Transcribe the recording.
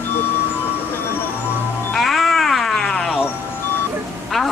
Ow!